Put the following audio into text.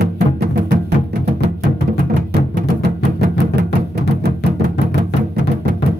(no speech)